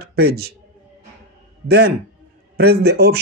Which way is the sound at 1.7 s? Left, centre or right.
Right.